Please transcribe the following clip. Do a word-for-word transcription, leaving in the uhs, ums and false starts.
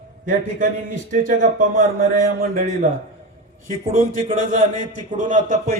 या ठिकाणी निष्ठेच्या गप्पा मारणाऱ्या या मंडळीला इकडून तिकडं जाणे, तिकडून आता पैसे.